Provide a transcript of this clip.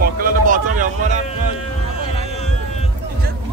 Buckle at the bottom, your mother.